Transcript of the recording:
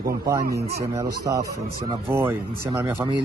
Compagni, insieme allo staff, insieme a voi, insieme alla mia famiglia.